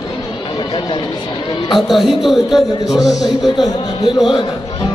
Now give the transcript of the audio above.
Atajito de caña, que se llama atajito de caña, también lo gana.